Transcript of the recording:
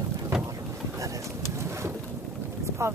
That is. It's probably.